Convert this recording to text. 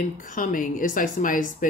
Coming. It's like somebody's been